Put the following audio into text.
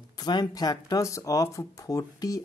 Prime factors of 40।